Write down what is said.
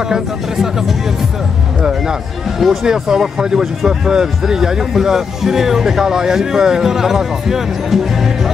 كانت ريساكا قوية بزاف. نعم. وشنو هي الصعوبات الأخرى اللي واجهتوها في الجري يعني وفي البيكالا يعني في الدراجة؟